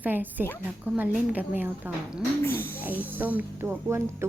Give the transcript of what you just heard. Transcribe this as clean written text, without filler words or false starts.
แฟเสร็จแล้วก็มาเล่นกับแมวต่อไอ้ส้มตัวอ้วนตุ